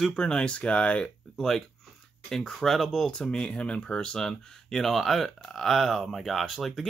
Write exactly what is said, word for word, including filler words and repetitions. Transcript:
Super nice guy. Like, incredible to meet him in person. You know, I, I oh my gosh, like the